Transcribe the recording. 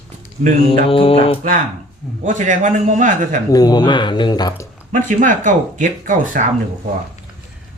หนึ่งดับทุกหลักล่าง โอ้แสดงว่าหนึ่งมามาตัวสั่น หนึ่งบ่มาหนึ่งดับ มันสิมา97 93นี่บ่พอ